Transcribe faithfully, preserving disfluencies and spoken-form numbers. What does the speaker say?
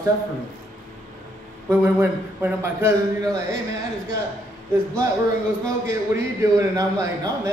Tough for me. When, when, when, when my cousin, you know, like, hey man, I just got this blunt, we're gonna go smoke it. What are you doing? And I'm like, no, man.